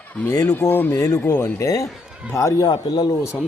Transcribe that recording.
మేలుకో మేలుకో అంటే భార్య పిల్లలు.